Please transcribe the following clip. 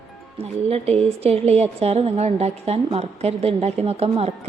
നല്ല ടേസ്റ്റി ആയിട്ടുള്ള ഈ അച്ചാർ നിങ്ങൾ ഉണ്ടാക്കാൻ മറക്കരുത്, ഉണ്ടാക്കി നോക്കാൻ മറക്കരുത്.